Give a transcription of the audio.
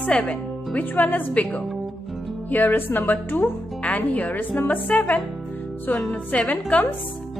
7. Which one is bigger? Here is number 2 and here is number 7. So 7 comes.